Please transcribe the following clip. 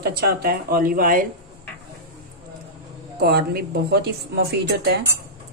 अच्छा होता है। Olive oil corn भी बहुत ही मुफीद होता है।